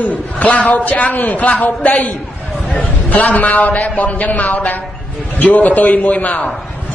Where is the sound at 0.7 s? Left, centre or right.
Left.